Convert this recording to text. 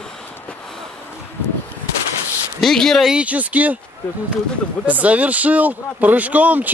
И героически завершил прыжком.